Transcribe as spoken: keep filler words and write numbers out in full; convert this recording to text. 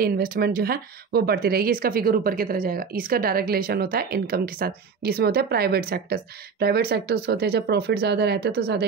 Investment जो है वो बढ़ती रहेगी, इसका फिगर ऊपर की तरह जाएगा। इसका डायरेक्ट रिलेशन होता है इनकम के साथ, जिसमें होता है private sectors. Private sectors होते हैं जब प्रॉफिट ज़्यादा रहता है तो ज़्यादा।